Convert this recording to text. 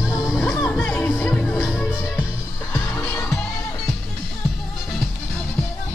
Come on, ladies, here we go.